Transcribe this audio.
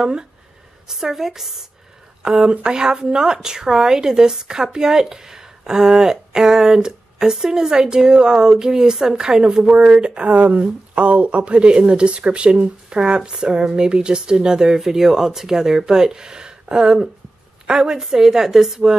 Cervix. I have not tried this cup yet, and as soon as I do, I'll give you some kind of word. I'll put it in the description perhaps, or maybe just another video altogether. But I would say that this